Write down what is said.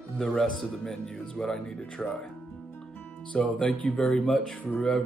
The rest of the menu is what I need to try. So thank you very much for whoever.